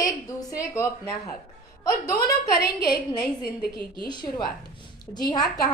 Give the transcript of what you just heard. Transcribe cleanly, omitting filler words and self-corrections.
एक दूसरे को अपना हक और दोनों करेंगे एक नई जिंदगी की शुरुआत। जी हाँ, कहा।